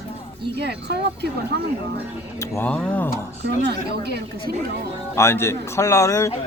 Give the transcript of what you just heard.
이게 칼라 픽을 하는 거야. 와. 그러면 여기에 이렇게 생겨. 아, 이제 칼라를.